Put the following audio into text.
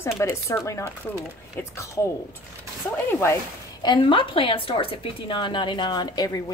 But it's certainly not cool. It's cold. So anyway, and my plan starts at $59.99 every week.